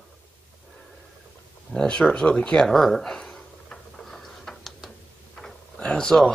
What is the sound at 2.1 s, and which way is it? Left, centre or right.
Speech, centre.